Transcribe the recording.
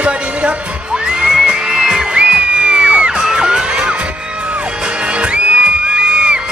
บายดีไหมครับ?